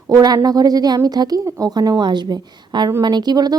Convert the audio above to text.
ও রান্নাঘরে যদি আমি থাকি ওখানেও আসবে। আর মানে কী বলতো।